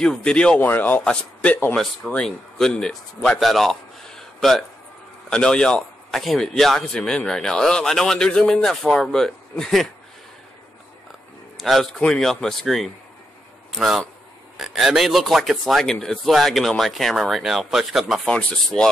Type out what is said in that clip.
Do a video where I spit on my screen. Goodness, wipe that off. But I know y'all. I can't even. Yeah, I can zoom in right now. Oh, I don't want to zoom in that far, but I was cleaning off my screen. It may look like it's lagging. It's lagging on my camera right now, but it's because my phone's just slow.